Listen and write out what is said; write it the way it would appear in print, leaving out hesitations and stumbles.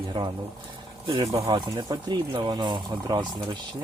Гранул. Дуже багато не потрібно, воно одразу не.